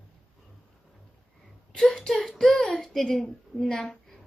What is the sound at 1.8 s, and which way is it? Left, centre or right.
Speech, centre.